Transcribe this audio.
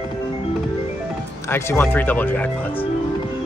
I actually want 3 double jackpots.